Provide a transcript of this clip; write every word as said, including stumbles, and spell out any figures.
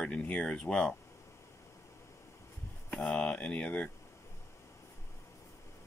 In here as well. Uh, any other?